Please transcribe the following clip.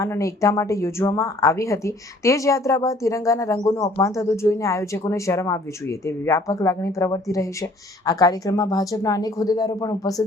અને એકતા માટે યોજવામાં આવી હતી. તે જ યાત્રા બાદ તિરંગાના રંગોનું અપમાન થતું જોઈને આયોજકોને શરમ આવવી જોઈએ તેવી વ્યાપક લાગણી પ્રવર્તી રહી છે. આ કાર્યક્રમમાં ભાજપના અનેક હોદ્દેદારો પણ ઉપસ્થિત.